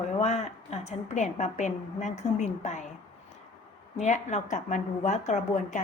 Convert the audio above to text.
ไว้ว่าฉันเปลี่ยนมาเป็นนั่งเครื่องบินไป เนี้ยเรากลับมาดูว่ากระบวนการ